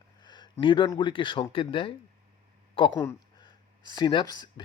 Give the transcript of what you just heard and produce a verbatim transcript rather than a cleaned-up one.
নিউরনগুলিকে সংকেত দেয় কখন সিন্যাপস।